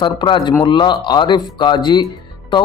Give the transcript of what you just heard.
Sarfaraz Mulla, Arif Kazi,